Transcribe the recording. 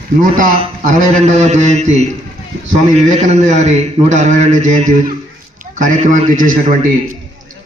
162వ జయంతి, స్వామి వివేకానంద గారి 162వ జయంతి కార్యక్రమానికి చేసినటువంటి.